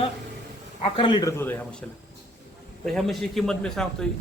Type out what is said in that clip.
11 litre दूध आहे ह्या म्हशीला. तर ह्या म्हशीची किंमत मी सांगतोय.